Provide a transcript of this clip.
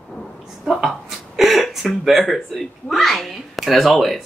Stop. It's embarrassing. Why? And as always,